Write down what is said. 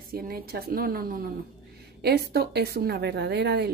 Recién hechas. No, no, no, no, no. Esto es una verdadera delicia.